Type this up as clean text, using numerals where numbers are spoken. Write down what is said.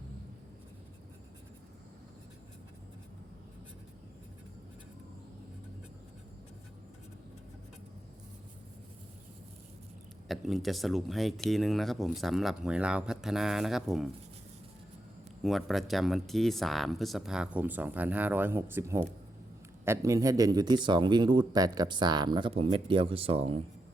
แอดมินจะสรุปให้อีกทีนึงนะครับผมสำหรับหวยลาวพัฒนานะครับผม งวดประจำวันที่ 3 พฤษภาคม 2566 แอดมินให้เด่นอยู่ที่ 2 วิ่งรูด 8 กับ 3 นะครับผมเม็ดเดียวคือ 2